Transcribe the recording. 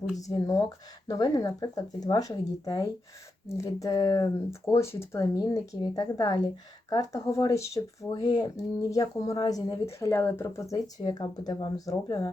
Дзвінок, новини, наприклад, від ваших дітей, від в когось від племінників і так далі. Карта говорить, щоб ви ні в якому разі не відхиляли пропозицію, яка буде вам зроблена.